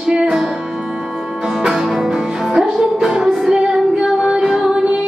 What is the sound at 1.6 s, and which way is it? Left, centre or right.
Music, centre.